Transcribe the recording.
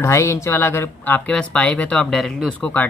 2.5 inch वाला अगर आपके पास पाइप है तो आप डायरेक्टली उसको काट।